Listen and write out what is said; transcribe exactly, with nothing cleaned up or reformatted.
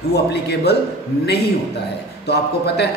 वो अप्लीकेबल नहीं होता है। तो आपको पता है।